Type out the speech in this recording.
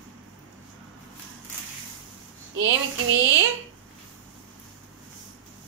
ఏమి కివి?